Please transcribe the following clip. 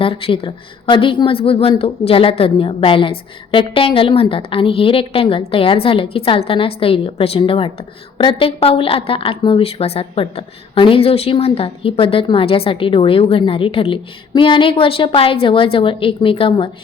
क्षेत्र अधिक मजबूत बनतो, ज्याला तज्ज्ञ बॅलन्स रेक्टँगल म्हणतात. आणि हे रेक्टँगल तयार झालं की चालताना स्थैर्य प्रचंड वाढतं. प्रत्येक पाऊल आता आत्मविश्वासात पडतं. अनिल जोशी म्हणतात, ही पद्धत माझ्यासाठी डोळे उघडणारी ठरली. मी अनेक वर्ष पाय जवळजवळ एकमेकांवर.